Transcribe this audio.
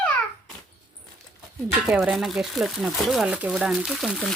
ఇంటికి ఎవరైనా గెస్ట్లు వచ్చినప్పుడు వాళ్ళకి ఇవ్వడానికి కొంచెం.